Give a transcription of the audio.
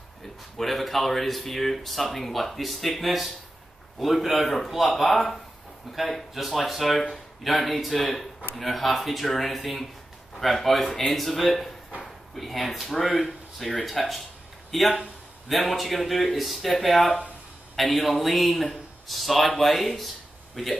Whatever color it is for you, something like this thickness. Loop it over a pull-up bar, okay, just like so. You don't need to, half hitch it or anything. Grab both ends of it, put your hand through so you're attached here. Then what you're going to do is step out and you're going to lean sideways with your